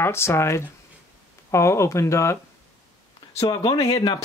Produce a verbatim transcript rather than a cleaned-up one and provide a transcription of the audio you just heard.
Outside, all opened up. So I've gone ahead and I